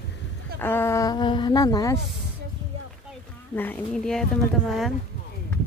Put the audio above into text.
Nanas. Nah, ini dia teman-teman.